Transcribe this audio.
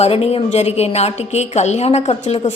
పరిణయం జరిగే నాటికి కళ్యాణ ఖర్చులకు.